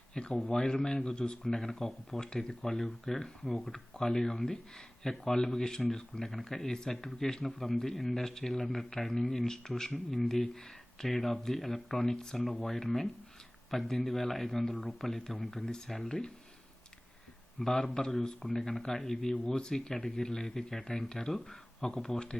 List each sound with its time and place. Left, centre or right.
0.1 s speech: left
2.2 s a man's voice: centre
17.6 s a man's voice: centre